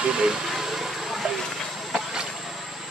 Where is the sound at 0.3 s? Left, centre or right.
Centre.